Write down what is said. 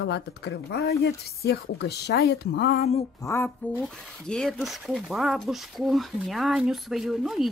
Шоколад открывает, всех угощает, маму, папу, дедушку, бабушку, няню свою, ну и